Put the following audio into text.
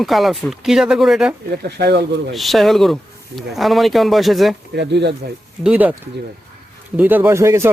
Colourful. কি জাতের গরু এটা? এটা একটা সাইওয়াল গরু ভাই। সাইহল গরু। জি ভাই। আনুমানিক কেমন বয়স হয়েছে? এটা দুই দাঁত ভাই। দুই দাঁত? জি ভাই। দুই দাঁত বয়স হয়ে গেছে।